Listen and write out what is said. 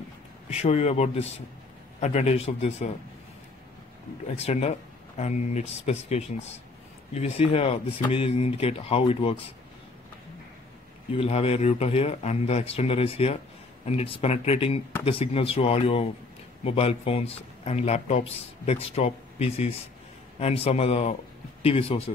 Show you about this advantages of this extender and its specifications. If you see here, this image indicate how it works. You will have a router here and the extender is here, and it's penetrating the signals to all your mobile phones and laptops, desktop PCs and some other TV sources.